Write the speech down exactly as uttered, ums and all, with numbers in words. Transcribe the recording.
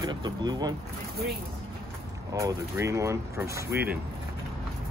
Up the blue one? The green. Oh, the green one from Sweden.